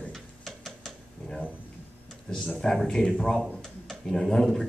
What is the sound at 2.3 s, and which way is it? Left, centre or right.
A man's voice, centre.